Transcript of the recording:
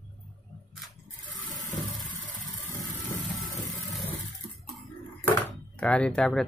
તો આ રીતે આપણે.